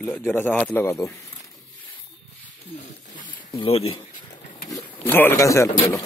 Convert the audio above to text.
जरा सा हाथ लगा दो। लो जी, लो हल्का सेल्फ ले लो।